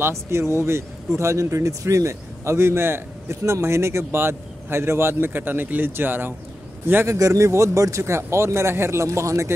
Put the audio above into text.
Last year, वो भी 2023 में। अभी मैं इतना महीने के बाद हैदराबाद में कटाने के लिए जा रहा हूँ। यहाँ का गर्मी बहुत बढ़ चुका है और मेरा हेयर लंबा होने के।